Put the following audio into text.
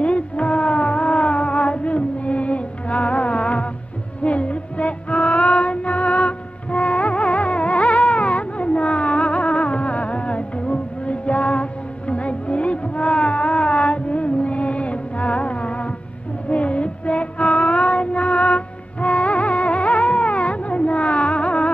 मझधार में साहिल पे आना है मना, डूब जा मझधार में साहिल पे आना है मना।